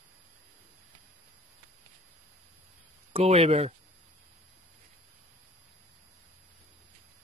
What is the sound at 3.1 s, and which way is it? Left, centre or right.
Speech, centre.